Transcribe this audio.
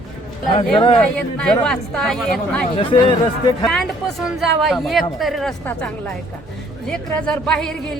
लिहिता येत नाही, वाचता येत नाही. जसे रस्ते स्टँड पासून जावा, एक तरी रस्ता चांगला आहे का? लेकरं जर बाहेर गेली.